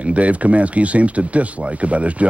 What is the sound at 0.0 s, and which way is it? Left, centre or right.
Speech, right.